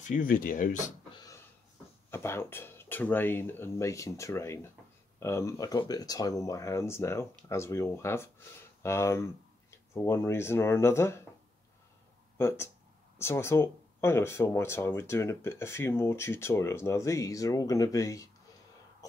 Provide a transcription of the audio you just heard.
Few videos about terrain and making terrain. I've got a bit of time on my hands now, as we all have, for one reason or another. But so I thought I'm going to fill my time with doing a few more tutorials. Now these are all going to be